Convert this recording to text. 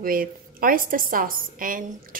with oyster sauce and